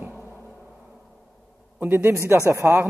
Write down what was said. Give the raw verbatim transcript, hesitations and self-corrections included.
Und indem sie das erfahren,